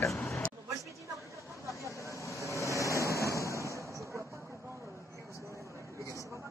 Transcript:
Moi, je lui dis.